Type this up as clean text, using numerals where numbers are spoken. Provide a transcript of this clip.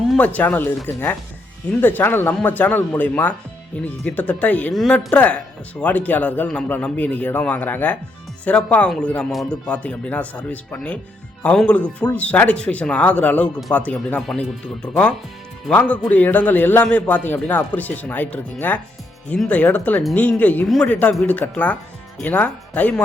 நம்ம சேனல் இருக்குங்க. இந்த சேனல் நம்ம சேனல் மூலயமா இன்றைக்கி கிட்டத்தட்ட எண்ணற்ற வாடிக்கையாளர்கள் நம்மளை நம்பி இன்றைக்கி இடம் வாங்குறாங்க. சிறப்பாக அவங்களுக்கு நம்ம வந்து பார்த்திங்க அப்படின்னா சர்வீஸ் பண்ணி அவங்களுக்கு ஃபுல் சாட்டிஸ்ஃபேக்ஷன் ஆகிற அளவுக்கு பார்த்திங்க அப்படின்னா பண்ணி கொடுத்துக்கிட்டு இருக்கோம். வாங்கக்கூடிய இடங்கள் எல்லாமே பார்த்திங்க அப்படின்னா அப்ரிசியேஷன் ஆகிட்டு இருக்குங்க. இந்த இடத்துல நீங்கள் இம்மீடியட்டாக வீடு கட்டலாம். ஏன்னா தை.